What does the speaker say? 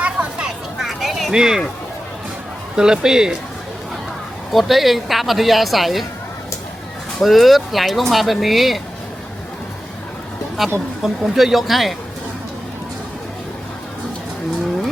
ทอน80 บาทได้เลย นี่ Slurpee กดได้เองตามอัธยาศัย ปื๊ดไหลลงมาแบบนี้ อ่ะผมช่วยยกให้